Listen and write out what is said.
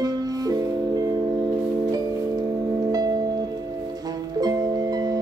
(no speech)